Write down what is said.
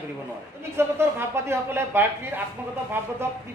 কৰিব নোৱাৰে। আধুনিক জগতৰ ভাৱবাদীসকলে বাৰ্কলিৰ আত্মগত ভাৱবোধক।